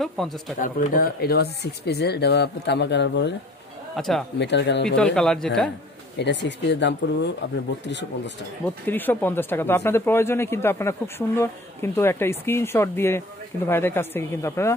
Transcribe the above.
50 টাকা। তারপর এটাও আছে 6 পিসের, এটা আপনার তামা কালার বলে। আচ্ছা, মেটাল কালার, পিতল কালার যেটা। হ্যাঁ, এটা 6 পিসের দাম পড়বে আপনার 3250 টাকা। 3250 টাকা। তো আপনাদের প্রয়োজনে কিন্তু আপনারা খুব সুন্দর কিন্তু একটা স্ক্রিনশট দিয়ে কিন্তু ভাইদের কাছ থেকে কিন্তু আপনারা।